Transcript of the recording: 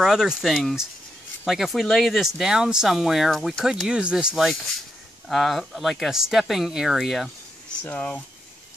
Other things. Like if we lay this down somewhere, we could use this like a stepping area. So.